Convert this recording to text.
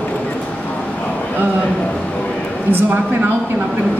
Iz ovakve nauke napraviti.